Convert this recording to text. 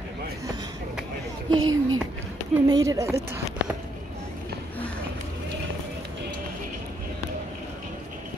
Yeah, we made it at the top.